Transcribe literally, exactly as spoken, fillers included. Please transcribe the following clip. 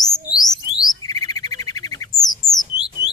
(no speech)